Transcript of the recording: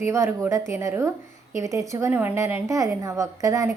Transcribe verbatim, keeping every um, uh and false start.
శ్రీవారు కూడా తినరు. ఇవి తెచ్చుకొని వండానంటే అది నా ఒక్కదాని.